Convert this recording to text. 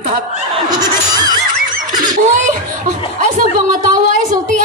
Uy, ay sa pangatawa ay sulti.